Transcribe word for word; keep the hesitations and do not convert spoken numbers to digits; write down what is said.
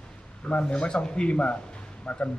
Nhưng mà nếu mà trong thi mà mà cần.